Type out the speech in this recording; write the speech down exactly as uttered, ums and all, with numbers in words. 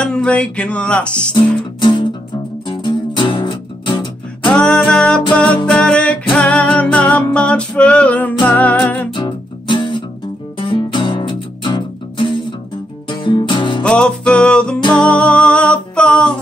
And vacant lust. An apathetic hand, not much further mind. Oh, furthermore, I thought.